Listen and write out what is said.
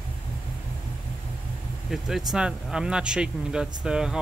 It's not, I'm not shaking, that's the how